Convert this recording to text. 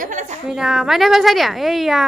মাইনা, মাইনা ফালে চাই দিয়া। এইয়া।